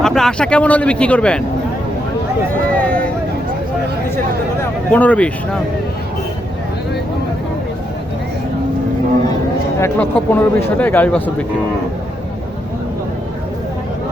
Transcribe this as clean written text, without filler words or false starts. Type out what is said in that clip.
আপনার আশা কেমন হলে বিক্রি করবেন? 15-20 না? 1,15-20 হলে গাড়ি বাছুর বিক্রি হবে।